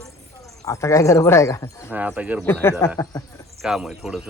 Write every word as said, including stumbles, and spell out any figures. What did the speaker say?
आता काय गडबड आहे का? हा, आता गडबड आहे जरा, काम आहे थोडस.